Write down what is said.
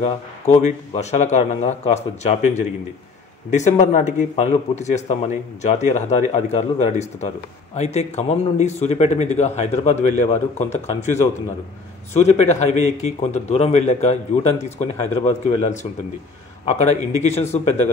Covid, వర్షాల కారణంగా కాస్త జాప్యం జరిగింది. డిసెంబర్ నాటికి పనులు పూర్తి చేస్తామని జాతీయ రహదారి అధికారులు వెల్లడిస్తున్నారు. అయితే ఖమ్మం నుండి సూర్యాపేట మీదుగా హైదరాబాద్ వెళ్లేవారు కొంత కన్ఫ్యూజ్ అవుతున్నారు. సూర్యాపేట హైవే ఎక్కి కొంత దూరం వెళ్ళాక యూటర్న్ తీసుకుని హైదరాబాద్కి వెళ్లాల్సి ఉంటుంది. అక్కడ ఇండికేషన్స్ పెద్దగా.